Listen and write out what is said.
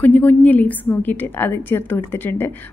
കുഞ്ഞു കുഞ്ഞു ലീവ്സ് നോക്കിയിട്ട് അത് ചേർത്ത് കൊടുത്തിട്ടുണ്ട്.